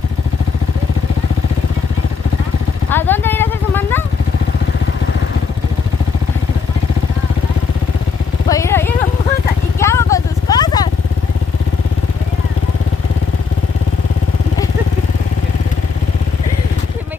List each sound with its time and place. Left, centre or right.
2.9 s vehicle: centre
8.5 s vehicle: centre